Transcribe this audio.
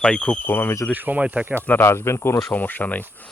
পাই খুব কম। আমি যদি সময় থাকে আপনারা আসবেন, কোনো সমস্যা নাই।